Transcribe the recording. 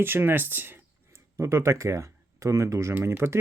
Ну, то таке, то не дуже мені потрібно.